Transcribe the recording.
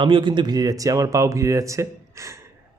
আমিও কিন্তু ভিজে যাচ্ছি, আমার পাও ভিজে যাচ্ছে।